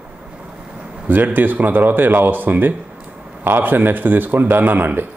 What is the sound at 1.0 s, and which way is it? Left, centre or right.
Speech, right.